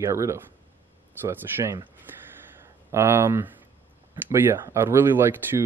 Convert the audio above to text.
Got rid of. So that's a shame. But yeah, I'd really like to